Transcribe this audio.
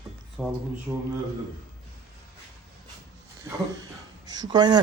Sağlıklı bir şey olmayabilir. Şu kaynak.